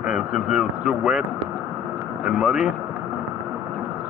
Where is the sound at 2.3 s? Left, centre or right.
Centre.